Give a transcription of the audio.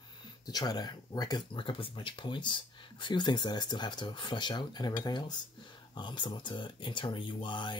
to try to rack up as much points. A few things that I still have to flesh out and everything else. Some of the internal UI.